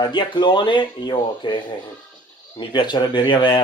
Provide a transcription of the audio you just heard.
Diaclone, io che mi piacerebbe riavere.